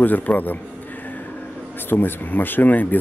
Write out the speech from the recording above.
Cruiser Prado. Стоимость машины без